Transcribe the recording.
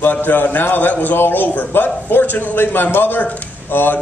But now that was all over. But fortunately, my mother